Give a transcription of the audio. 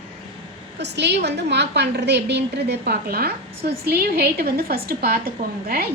இப்போ ஸ்லீவ் வந்து மார்க் பண்ணுறது எப்படின்றது பார்க்கலாம். So sleeve height வந்து ஃபஸ்ட்டு பார்த்துக்கோங்க.